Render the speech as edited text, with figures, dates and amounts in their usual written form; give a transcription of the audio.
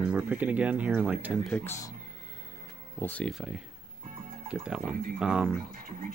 We're picking again here in like 10 picks. We'll see if I get that one.